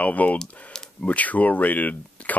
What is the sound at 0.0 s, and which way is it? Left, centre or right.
Speech, left.